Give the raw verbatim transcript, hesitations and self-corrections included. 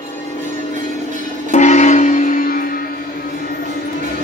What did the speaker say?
(no speech)